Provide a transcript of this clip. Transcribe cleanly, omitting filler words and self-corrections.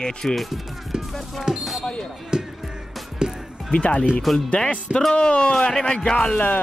10. Vitali col destro, arriva il gol.